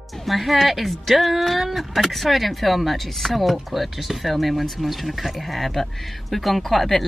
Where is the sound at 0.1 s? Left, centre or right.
Centre.